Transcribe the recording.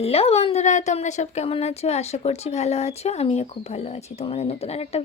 Hello বন্ধুরা, তোমরা সব কেমন আছো? আশা করছি ভালো আছো। আমিও খুব ভালো আছি। তোমাদের নতুন আর একটা